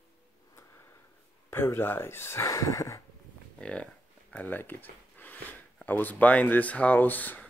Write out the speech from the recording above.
Paradise. Yeah, I like it. I was buying this house.